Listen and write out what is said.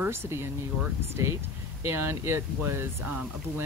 University in New York State, and it was a blend.